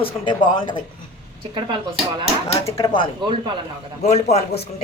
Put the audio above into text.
పోసుకుంటే బాగుంటుంది. చిక్కడ పాలు పోసుకోవాలా? చిక్కడ పాలు. గోల్డ్ పాలు అన్నావు కదా. గోల్డ్ పాలు పోసుకుంటే.